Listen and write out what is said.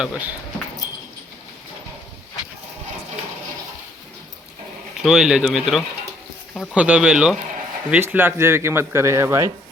બરાબર, જોઈ લેજો મિત્રો, આખો તબેલો 20 લાખ જેવી કિંમત કરે છે ભાઈ.